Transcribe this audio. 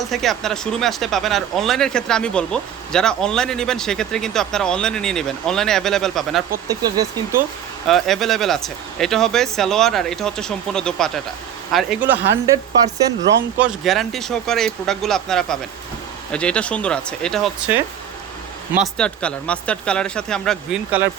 থেকে আপনারা শোরুমে আসতে পাবেন। আর অনলাইনের ক্ষেত্রে আমি বলবো, যারা অনলাইনে নেবেন সেক্ষেত্রে কিন্তু আপনারা অনলাইনে নিয়ে নেবেন, অনলাইনে অ্যাভেলেবেল পাবেন। আর প্রত্যেকটা ড্রেস কিন্তু অ্যাভেলেবেল আছে। এটা হবে সালোয়ার আর এটা হচ্ছে সম্পূর্ণ দোপাট্টাটা। আর এগুলো 100% রং কস গ্যারান্টি সহকারে এই প্রোডাক্টগুলো আপনারা পাবেন। এই যে এটা সুন্দর আছে, এটা হচ্ছে mustard colour, mustard কালারের সাথে আমরা গ্রিন কালার।